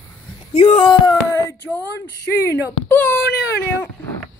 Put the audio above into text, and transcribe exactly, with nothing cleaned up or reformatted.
Yeah, John Cena.